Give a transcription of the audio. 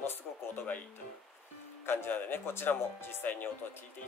のすごく音がいいという感じなんでね、こちらも実際に音を聞いてい